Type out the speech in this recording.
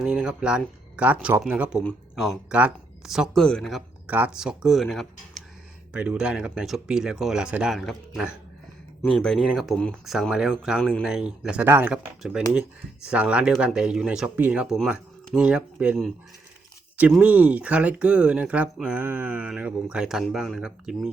นี้นะครับร้าน Card Shop นะครับผมอ๋อ Card Soccer นะครับ Card Soccer นะครับ ไปดูได้นะครับใน Shopee แล้วก็ Lazada นะครับนะ นี่ใบนี้นะครับผมสั่งมาแล้วครั้งหนึ่งใน Lazada นะครับส่วนใบนี้สั่งร้านเดียวกันแต่อยู่ใน Shopee นะครับผมมานี่ครับเป็น จิมมี่คาร์เรเกอร์นะครับ นะครับผมใครทันบ้างนะครับจิมมี่